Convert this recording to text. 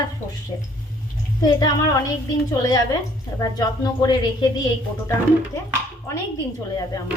সর্ষে। তো এটা আমার অনেক দিন চলে যাবে। এবার যত্ন করে রেখে দিই এই কৌটোটার মধ্যে, অনেক দিন চলে যাবে আমার।